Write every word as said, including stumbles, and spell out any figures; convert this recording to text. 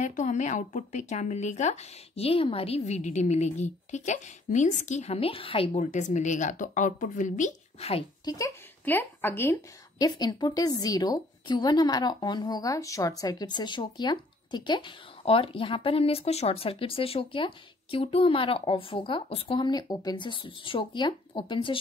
तो हमें आउटपुट पे क्या मिलेगा, ये हमारी V D D मिलेगी, ठीक है। मींस कि हमें हाई वोल्टेज मिलेगा, तो output will be high, ठीक है, clear. Again if input is zero, Q one हमारा ऑन होगा, शॉर्ट सर्किट से शो किया, ठीक है, और यहाँ पर हमने इसको शॉर्ट सर्किट से शो किया। क्यू टू हमारा ऑफ होगा, उसको हमने ओपन से शो किया, ओपन से।